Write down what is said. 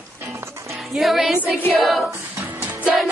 You're insecure. Don't.